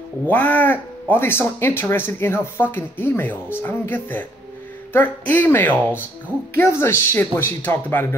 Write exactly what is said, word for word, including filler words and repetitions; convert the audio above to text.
Why are they so interested in her fucking emails? I don't get that. Their emails. Who gives a shit what she talked about in her